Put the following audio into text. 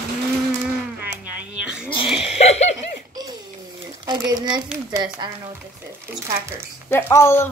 Okay, next is this. I don't know what this is. It's crackers. They're all of